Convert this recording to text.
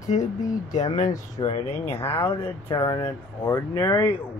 To be demonstrating how to turn an ordinary